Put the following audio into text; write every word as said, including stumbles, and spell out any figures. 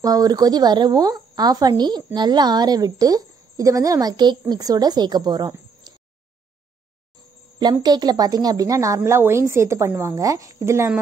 ஒரு கொதி வரவும் ஆஃப் பண்ணி நல்லா ஆற விட்டு இதை வந்து நம்ம கேக் மிக்ஸோடு சேர்க்க போகிறோம். ப்ளம் கேக்கில் பார்த்தீங்க அப்படின்னா நார்மலாக ஒயின் சேர்த்து பண்ணுவாங்க. இதில் நம்ம